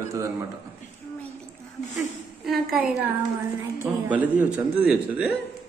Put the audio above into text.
అనమాట. నాకు అది కావాలి, నాకు. భలే తీయవచ్చు, అంత తీయవచ్చు అదే.